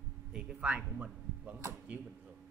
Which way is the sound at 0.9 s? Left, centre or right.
Right.